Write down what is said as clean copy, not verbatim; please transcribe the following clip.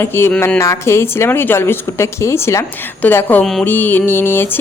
আর কি মানে না খেয়েই ছিলাম আর কি, জল বিস্কুটটা খেয়েইছিলাম। তো দেখো মুড়ি নিয়ে নিয়েছি।